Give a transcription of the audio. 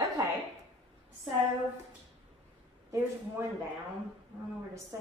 Okay, so there's one down. I don't know where to set.